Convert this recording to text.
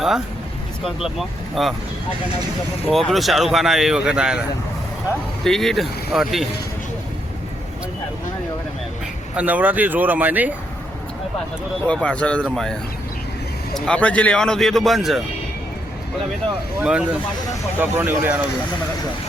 હા. ઇસ્કોન ક્લબમાં. હા, ઓ પેલું શાહરુખ ખાન આવ્યો એ વખત આવ્યા હતા. ટિકિટ હતી. આ નવરાત્રી જો રમાય નહીં, ઓ પાછળ જ રમાય. આપણે જે લેવાનું હતું એ તો બંધ છે, બંધ. કપડો ને એવું લેવાનું હતું.